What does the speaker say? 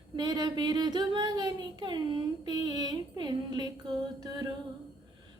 నెరబిరుదు మగని కంటే పెండ్లి కూతురు.